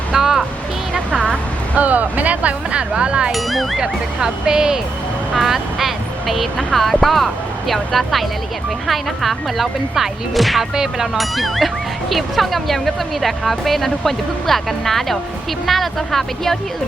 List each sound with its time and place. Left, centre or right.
0.1 s music: centre
1.7 s speech: right
3.3 s speech: centre
3.8 s speech: centre
5.4 s speech: centre